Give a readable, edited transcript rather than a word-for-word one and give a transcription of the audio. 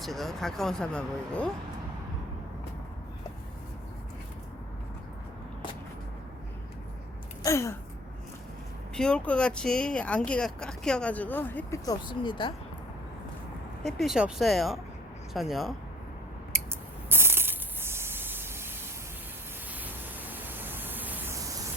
지금 가까운 산만 보이고. 비 올 것 같이 안개가 꽉 껴가지고 햇빛도 없습니다. 햇빛이 없어요. 전혀.